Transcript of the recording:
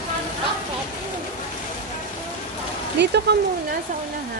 Dito ka muna sa unahan.